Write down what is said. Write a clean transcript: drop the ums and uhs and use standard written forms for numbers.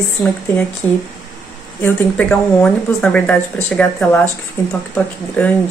Que tem aqui. Eu tenho que pegar um ônibus, na verdade, pra chegar até lá, acho que fica em Toque Toque Grande.